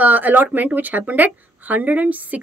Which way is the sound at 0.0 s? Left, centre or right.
Right.